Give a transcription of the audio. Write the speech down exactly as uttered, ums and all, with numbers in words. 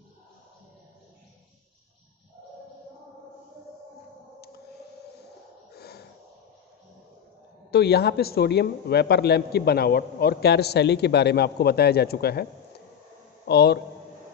तो यहाँ पे sodium vapour lamp की बनावट और कार्यशैली के बारे में आपको बताया जा चुका है। और।